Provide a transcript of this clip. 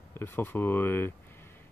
For at få.